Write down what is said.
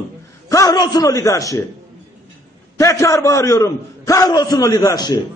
Kahrolsun oligarşi. Tekrar bağırıyorum. Kahrolsun oligarşi.